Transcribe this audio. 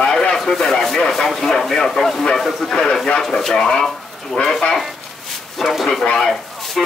来，要吃的来，没有东西哦，没有东西哦，这是客人要求的哦。组合包，相信我的。